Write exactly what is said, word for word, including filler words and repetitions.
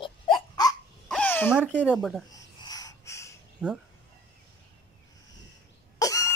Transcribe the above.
અમારે કે રે બટા? હા.